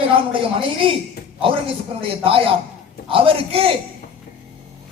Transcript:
ஷாஜகானுடைய மனைவி, அவுரங்கசீப்பினுடைய தாயார். அவருக்கு.